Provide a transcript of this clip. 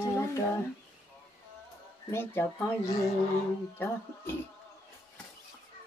Mẹ cho phong gì cho.